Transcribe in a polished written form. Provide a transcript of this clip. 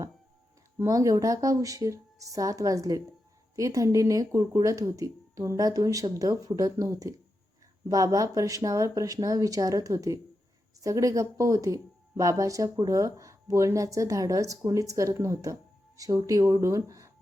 मग एवढा का उशीर? 7 वाजलेत. ती थंडीने कुडकुडत होती. तोंडातून शब्द फुटत नव्हते. बाबा प्रश्नावर प्रश्न विचारत होते. सगळे गप्प होते. बाबाच्या पुढं बोलण्याचं धाडस कुणीच करत नव्हतं. शेवटी ओरडून.